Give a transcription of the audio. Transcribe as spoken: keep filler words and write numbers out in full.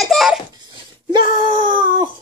Dead? No!